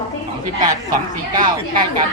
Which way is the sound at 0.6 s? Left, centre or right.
Centre.